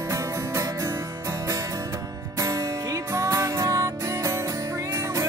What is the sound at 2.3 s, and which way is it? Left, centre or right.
Music, right.